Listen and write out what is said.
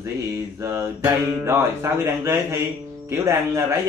Gì giờ đây. Rồi sau khi đàn rê thì kiểu đàn rải.